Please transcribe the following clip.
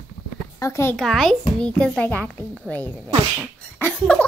Okay, guys, Rika's like acting crazy right now. I don't know.